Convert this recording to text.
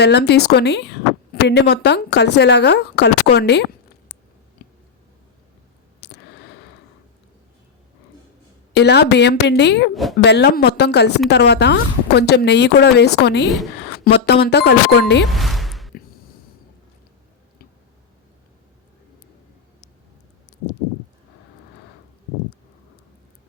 బెల్లం తీసుకొని పిండి మొత్తం కలిసేలాగా కలుపుకోండి. ఇలా బియ్యం పిండి బెల్లం మొత్తం కలిసిన తర్వాత కొంచెం నెయ్యి కూడా వేసుకొని మొత్తం అంతా కలుపుకోండి.